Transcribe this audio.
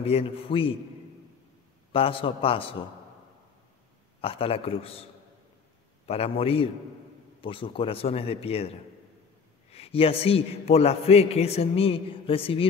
También fui paso a paso hasta la cruz para morir por sus corazones de piedra. Y así, por la fe que es en mí, recibir.